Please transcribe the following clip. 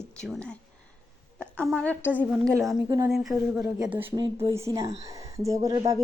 কিচ্ছু নাই। আমার একটা জীবন গেল, আমি কোনোদিন খেরুর ঘরে গিয়া 10 মিনিট বইছি না। যে ঘরের ভাবি।